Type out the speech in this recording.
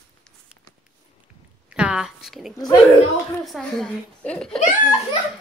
Ah, just kidding. There's like no percent on it.